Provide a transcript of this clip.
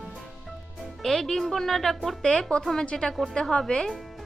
এই ডিম ভুনাটা করতে প্রথমে যেটা করতে হবে,